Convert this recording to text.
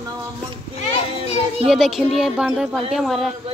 ये देखें जी, ये बांदर पलटियाँ मार रहा है।